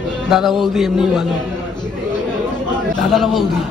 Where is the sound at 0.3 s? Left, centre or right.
Centre.